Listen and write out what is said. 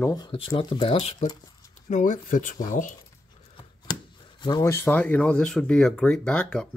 It's not the best, but, you know, it fits well. And I always thought, you know, this would be a great backup.